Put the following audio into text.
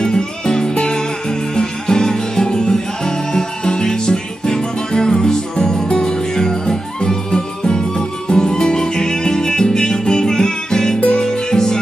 Olhar, não deixe que o tempo apague a nossa história, porque ainda é tempo pra recomeçar.